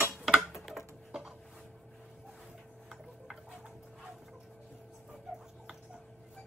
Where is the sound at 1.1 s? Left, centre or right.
Centre.